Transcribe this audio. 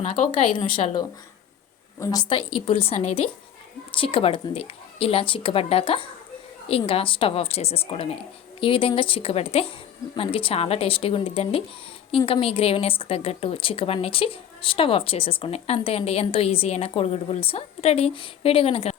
నాకు ఒక 5 నిమిషాలు ఉంచితే ఈ పులుసు అనేది చిక్కబడుతుంది. ఇలా చిక్కబడ్డాక ఇంకా స్టవ్ ఆఫ్ చేసేసుకోవడమే. ఈ విధంగా చిక్కబడితే మనకి చాలా టేస్టీగా ఉండిద్దండి. ఇంకా మీ గ్రేవీనెస్కి తగ్గట్టు చిక్కబడినిచ్చి స్టవ్ ఆఫ్ చేసేసుకోండి. అంతే అండి, ఎంతో ఈజీ అయిన కోడిగుడ్డు పులుసు రెడీ. వీడియో కనుక.